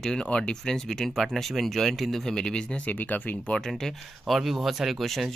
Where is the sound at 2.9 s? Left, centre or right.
Left.